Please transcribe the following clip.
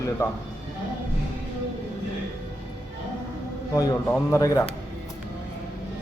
കേട്ടോ. നോക്കിക്കോട്ടോ, 1.5 ഗ്രാം.